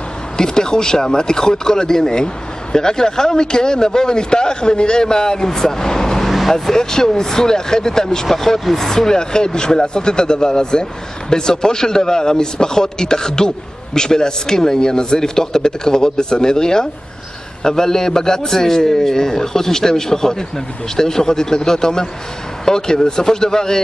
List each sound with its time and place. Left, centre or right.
0.4 s speech: left
6.2 s vehicle: centre
6.7 s speech: centre
8.3 s speech: centre; by 23.8 s left